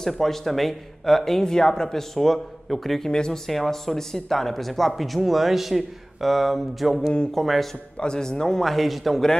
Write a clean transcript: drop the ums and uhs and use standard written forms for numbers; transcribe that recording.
Você pode também enviar para a pessoa, eu creio que mesmo sem ela solicitar, né? Por exemplo, pedir um lanche de algum comércio, às vezes não uma rede tão grande.